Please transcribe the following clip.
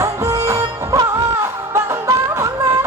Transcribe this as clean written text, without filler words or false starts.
இப்போ வந்தா.